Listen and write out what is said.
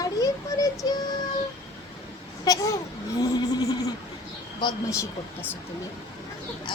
দাঁড়িয়ে পড়েছো। বদমাশি করতেছো তুমি।